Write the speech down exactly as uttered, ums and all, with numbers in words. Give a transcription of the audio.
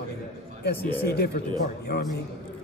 I mean, S E C different Yeah, yeah. department. You know what I mean?